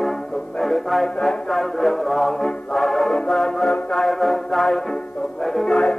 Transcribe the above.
สุขในฤทัยแสงจันทร์เรืองรองเราจะรุ่งเริงเริงใจเริงใจสุขในฤทัย